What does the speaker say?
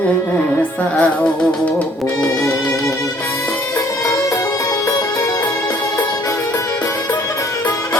เช้า